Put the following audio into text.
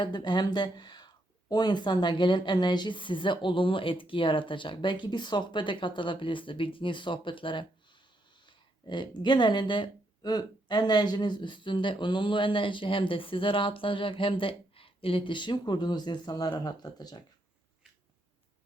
Hem de o insandan gelen enerji size olumlu etki yaratacak. Belki bir sohbete katılabilirsiniz, bildiğiniz sohbetlere. Genelinde enerjiniz üstünde olumlu enerji hem de size rahatlatacak hem de iletişim kurduğunuz insanlara rahatlatacak.